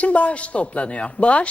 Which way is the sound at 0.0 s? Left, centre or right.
Left.